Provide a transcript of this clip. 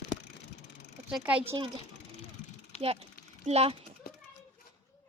Poczekajcie, gdzie. Ja, dla.